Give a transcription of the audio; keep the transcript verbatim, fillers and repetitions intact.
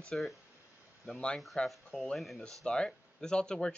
Insert the Minecraft colon in the start. This also works.